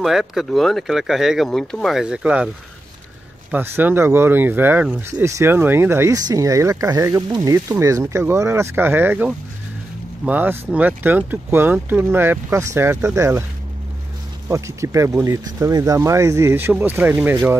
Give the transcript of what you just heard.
Uma época do ano que ela carrega muito mais, é claro. Passando agora o inverno, esse ano ainda, aí sim, aí ela carrega bonito mesmo, que agora elas carregam, mas não é tanto quanto na época certa dela. Olha aqui que pé bonito, também dá mais de... Deixa eu mostrar ele melhor.